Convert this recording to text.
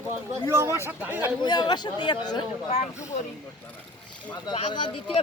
আমার সাথে যাচ্ছ। দিতে।